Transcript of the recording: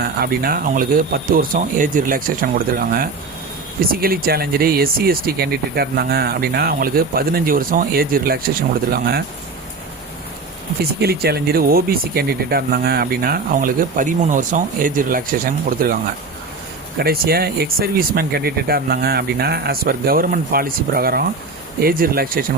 அப்படின்னா அவங்களுக்கு 10 வருஷம் ஏஜ் ரிலாக்ஸேஷன் கொடுத்துருக்காங்க. Physically challenged SC ST கேண்டிடேட்டாக இருந்தாங்க அப்படின்னா அவங்களுக்கு 15 வருஷம் ஏஜ் ரிலாக்ஸேஷன் கொடுத்துருக்காங்க. Physically challenged OBC கேண்டிடேட்டாக இருந்தாங்க அப்படின்னா அவங்களுக்கு 13 வருஷம் ஏஜ் ரிலாக்ஸேஷன் கொடுத்துருக்காங்க. கடைசியாக எக்ஸ் சர்வீஸ்மேன் கேண்டிடேட்டாக இருந்தாங்க அப்படின்னா as per government policy பிரகாரம் ஏஜ் ரிலாக்ஸேஷன்.